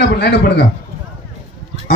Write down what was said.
Line பண்ணுங்க.